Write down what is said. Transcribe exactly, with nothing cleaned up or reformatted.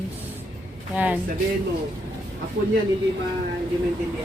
Yan. Sabihin mo, hapon yan, hindi ma hindi maintindihan.